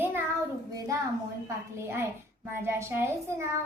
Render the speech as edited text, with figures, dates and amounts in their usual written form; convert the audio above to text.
नाव ऋग्वेदा अमोल पाकले आहे. माझ्या शाळेचे नाव.